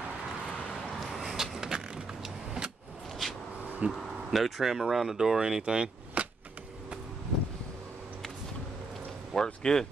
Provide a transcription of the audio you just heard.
No trim around the door or anything. Works good.